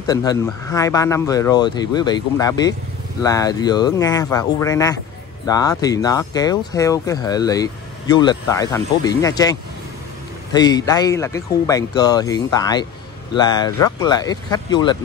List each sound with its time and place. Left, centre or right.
0.0 s speech: centre